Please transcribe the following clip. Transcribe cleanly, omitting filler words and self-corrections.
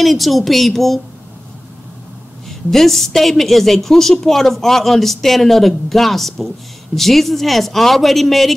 To people. This statement is a crucial part of our understanding of the gospel. Jesus has already made it